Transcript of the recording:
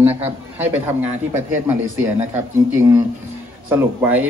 นะครับให้ไปทำงานที่ประเทศมาเลเซียนะครับ จริงๆสรุปไว้